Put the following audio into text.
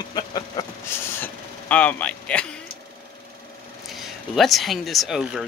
Oh my god. Let's hang this over.